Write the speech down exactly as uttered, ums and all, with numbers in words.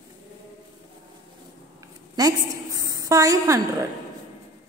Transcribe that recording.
Next, five hundred.